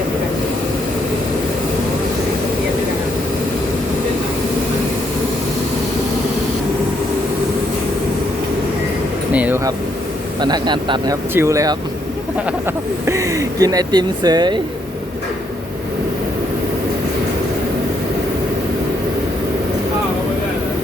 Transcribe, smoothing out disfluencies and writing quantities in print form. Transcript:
นี่ดูครับ พนักงานตัดนะครับ ชิวเลยครับ กินไอติมเสย